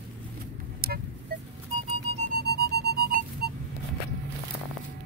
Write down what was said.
(no speech)